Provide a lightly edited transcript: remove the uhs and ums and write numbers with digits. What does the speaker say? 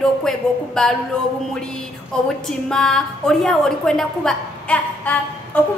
Okwega okubaalula obumuli, obutima, oli awo oli kwenda kuba.